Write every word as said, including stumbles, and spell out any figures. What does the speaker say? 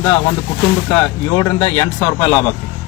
ಒಂದು ಕುಟುಂಬಕ್ಕೆ ಏಳರಿಂದ ಎಂಟು ಸಾವಿರ ರೂಪಾಯಿ ಲಾಭ ಆಗ್ತೈತಿ.